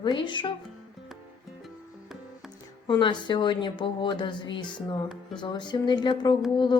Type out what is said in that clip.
Вийшов. У нас сьогодні погода, звісно, зовсім не для прогулок.